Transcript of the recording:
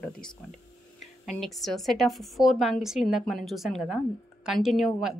తీసుకోండి. And next set of 4 bangles ఇందాక మనం చూసాం కదా, కంటిన్యూ.